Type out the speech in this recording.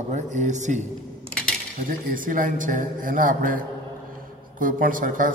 આપણે એસી, જે એસી લાઇન છે એના આપણે કોઈ પણ સરખા.